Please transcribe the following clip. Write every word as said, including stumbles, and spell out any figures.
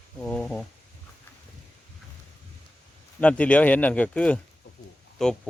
โอ้ นั่นที่เหลียวเห็นนั่นก็คือ ตัวผู้ ตัว